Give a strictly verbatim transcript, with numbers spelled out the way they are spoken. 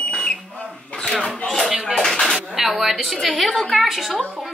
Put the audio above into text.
Zo, sneeuw. Nou, er zitten heel veel kaarsjes op.